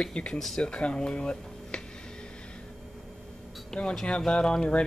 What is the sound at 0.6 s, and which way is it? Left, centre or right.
Speech, left.